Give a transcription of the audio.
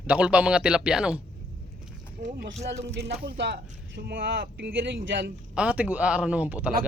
Dakol pa ang mga tilapia, ano? Oo, mas lalong din ako sa mga fingerling dyan. Ah, tigo, aara naman po talaga.